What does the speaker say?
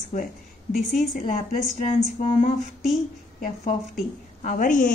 Square. This is Laplace transform of t, f of t. Our A.